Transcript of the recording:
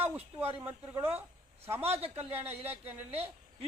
ಉಸ್ತುವಾರಿ ಮಂತ್ರಿಗಳು ಸಮಾಜ ಕಲ್ಯಾಣ ಇಲಾಖೆಯಲ್ಲಿ.